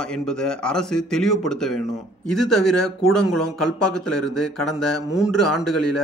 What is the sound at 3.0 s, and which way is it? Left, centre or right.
Speech, left.